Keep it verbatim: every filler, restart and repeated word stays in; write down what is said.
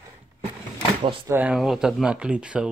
Поставим вот одна клипса.